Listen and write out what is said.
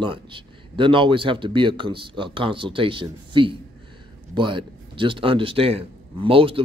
Lunch. It doesn't always have to be a consultation fee, but just understand most of